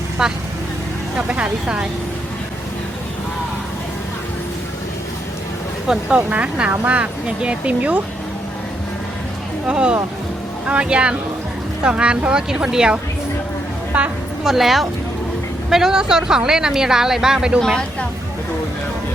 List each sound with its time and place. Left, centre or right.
0.2 s speech: centre
1.1 s speech: centre
5.9 s speech: centre
9.6 s speech: centre
13.9 s speech: right
14.4 s speech: centre